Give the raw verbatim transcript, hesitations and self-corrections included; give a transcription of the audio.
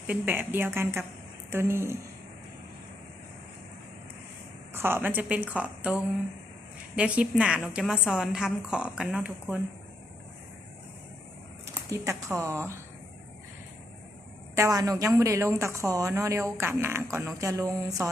เป็นแบบเดียวกันกับตัวนี้ ขอบมันจะเป็นขอบตรง เดี๋ยวคลิปหน้านกจะมาสอนทำขอบกันเนาะทุกคน ติดตะขอ แต่ว่านกยังไม่ได้ลงตะขอเนาะเดี๋ยวโอกาสหน้าก่อนนกจะลงสอน